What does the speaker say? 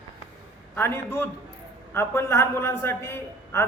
आणि दूध आपण लहान मुलांसाठी आज.